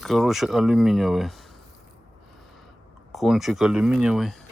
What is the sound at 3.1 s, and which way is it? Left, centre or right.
Speech, centre.